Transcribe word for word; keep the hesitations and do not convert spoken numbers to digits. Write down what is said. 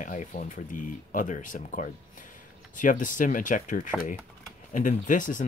iPhone for the other SIM card. So you have the SIM ejector tray, and then this is